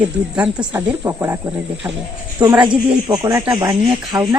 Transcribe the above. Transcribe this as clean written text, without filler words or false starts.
দুর্দান্ত স্বাদের পকোড়া করে দেখাবো। তোমরা যদি এই পকোড়াটা বানিয়ে খাও না।